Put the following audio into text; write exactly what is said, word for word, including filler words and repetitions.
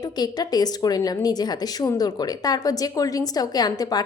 একটু কেকটা টেস্ট করে নিলাম নিজে হাতে সুন্দর করে। তারপর যে কোল্ড ড্রিঙ্কসটা ওকে আনতে।